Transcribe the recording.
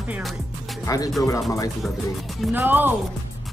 Parent. I just drove without my license the other day. No.